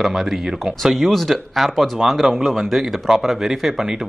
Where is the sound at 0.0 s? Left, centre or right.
Centre.